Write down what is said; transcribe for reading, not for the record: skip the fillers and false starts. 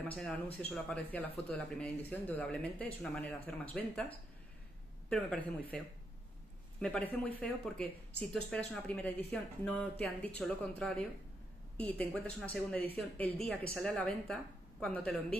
Además, en el anuncio solo aparecía la foto de la primera edición, indudablemente, es una manera de hacer más ventas, pero me parece muy feo. Me parece muy feo porque si tú esperas una primera edición, no te han dicho lo contrario, y te encuentras una segunda edición el día que sale a la venta, cuando te lo envían.